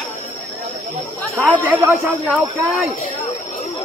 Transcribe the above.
Thêm điểm đổi sân là ok.